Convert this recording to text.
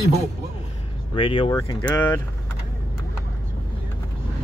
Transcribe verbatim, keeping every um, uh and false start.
Radio working good.